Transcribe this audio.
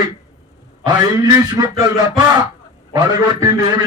ఆ ఇంగ్లీష్ ముక్కలు తప్ప పడగొట్టింది ఏమి.